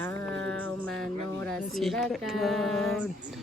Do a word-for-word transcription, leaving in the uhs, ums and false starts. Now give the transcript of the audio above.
Mano Silakan.